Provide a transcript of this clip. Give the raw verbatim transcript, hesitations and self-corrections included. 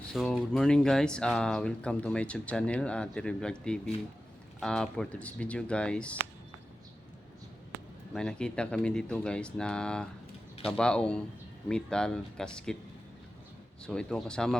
So, good morning guys. Uh, welcome to my YouTube channel, uh, Teroy Vlog T V. Uh, for today's video guys, may nakita kami dito guys na kabaong metal casket. So, ito kasama.